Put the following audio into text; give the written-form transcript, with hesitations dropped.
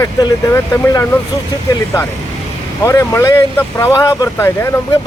ಕಷ್ಟದಲ್ಲಿದ್ದೇವೆ, ತಮಿಳುನಾಡಿನವರು ಸುಸ್ಥಿತಿಯಲ್ಲಿದ್ದಾರೆ. ಅವರೇ ಮಳೆಯಿಂದ ಪ್ರವಾಹ ಬರ್ತಾ ಇದೆ, ನಮಗೆ.